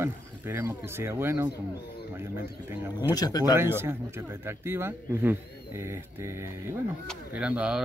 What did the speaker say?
Bueno, esperemos que sea bueno, mayormente que tenga mucha concurrencia, mucha expectativa. Y bueno, esperando ahora.